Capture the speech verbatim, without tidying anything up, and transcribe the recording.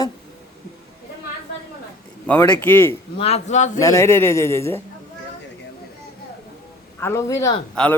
মামা, এটা কি? মাছ ভাজি। না না, এই রে, এই যে, এই যে। আলু বিরান। আলু।